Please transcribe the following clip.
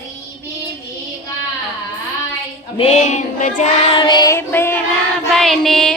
બેન બજાવે બેના ભાઈને.